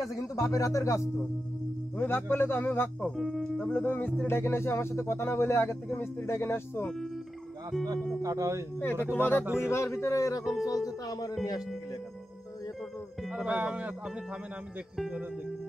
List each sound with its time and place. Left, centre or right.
0.1 s speech: left
2.0 s speech: left
3.2 s speech: centre
3.7 s music: left
4.3 s speech: left
7.7 s speech: centre
8.4 s speech: right
9.0 s speech: left
9.7 s speech: left
10.4 s speech: centre
13.5 s music: right